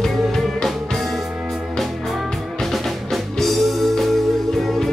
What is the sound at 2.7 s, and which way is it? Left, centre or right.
Music, centre.